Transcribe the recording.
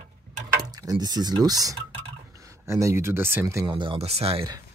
And this is loose. And then you do the same thing on the other side.